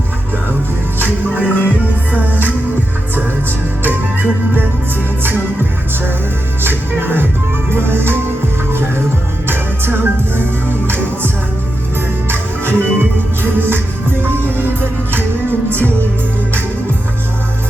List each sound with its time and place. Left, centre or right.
0.9 s music: right
3.8 s music: right
6.6 s music: right
9.5 s music: right
12.3 s music: right